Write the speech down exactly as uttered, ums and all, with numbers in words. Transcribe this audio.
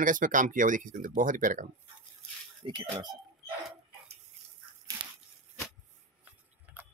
का इसमें काम किया हुआ देखिए इसके अंदर बहुत ही प्यारा काम। देखिए कलर।